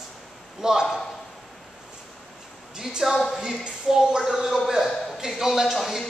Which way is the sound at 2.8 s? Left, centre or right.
Centre.